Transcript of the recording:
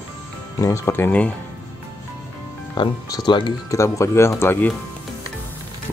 Ini seperti ini. Kan satu lagi kita buka juga yang satu lagi.